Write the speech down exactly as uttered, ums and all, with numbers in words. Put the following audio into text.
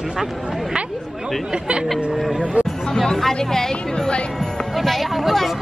Hej. Ej, det kan jeg ikke finde ud af. Det kan jeg ikke finde ud af.